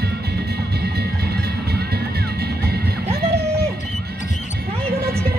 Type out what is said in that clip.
頑張れ。最後の力。